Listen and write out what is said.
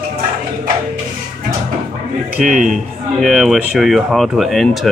Okay, here I will show you how to enter.